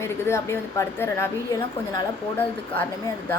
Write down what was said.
இருக்குது. அப்படியே வந்து படுத்துறேன். நான் வீடியோலாம் கொஞ்சம் நாளாக போடாததுக்கு காரணமே அதுதான்.